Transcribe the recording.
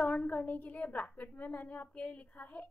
Learn करने के लिए ब्रैकेट में मैंने आपके लिए लिखा है।